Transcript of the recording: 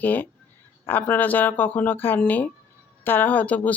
আপনারা যারা কখনো খাননি তারা হয়তো।